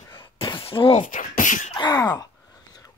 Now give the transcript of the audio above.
Piss off.